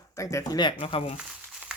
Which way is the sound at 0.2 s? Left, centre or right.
Left.